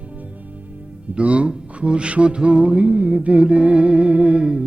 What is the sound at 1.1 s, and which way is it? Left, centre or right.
Mantra, right.